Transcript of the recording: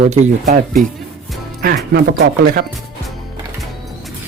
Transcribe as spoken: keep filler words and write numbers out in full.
จะอยู่ใต้ปีก อ่ะ มาประกอบกันเลยครับ